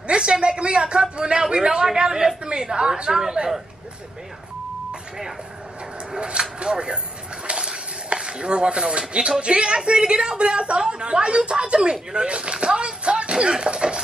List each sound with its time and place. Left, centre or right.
0.0 s a woman's voice: right
1.9 s a sound: right
2.6 s a woman's voice: right
6.1 s speech: right
7.4 s a sound: right
9.4 s speech: right